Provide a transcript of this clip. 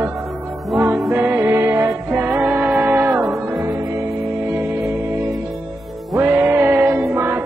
One day at Calvary, when my